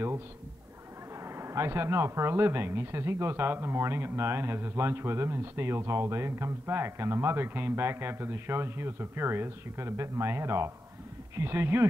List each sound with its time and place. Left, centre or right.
1.2 s speech: right